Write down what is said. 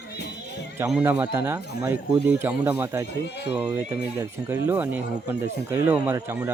ચામુંડા માતાના. અમારી કુળદેવી ચામુંડા માતા છે. તો હવે તમે દર્શન કરી લો અને હું પણ દર્શન કરી લઉં અમારા ચામુંડા.